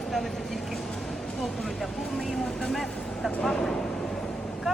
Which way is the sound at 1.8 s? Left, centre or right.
Centre.